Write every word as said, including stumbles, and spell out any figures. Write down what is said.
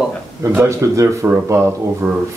And Doug's been there for about over.